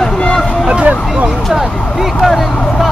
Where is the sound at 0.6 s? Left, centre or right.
Right.